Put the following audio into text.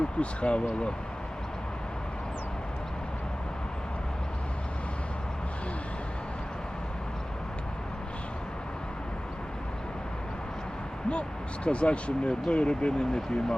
Схавало. Ну, сказати, що ні одної рибини не піймав.